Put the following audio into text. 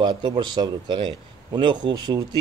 बातों पर सब्र करें, उन्हें खूबसूरती।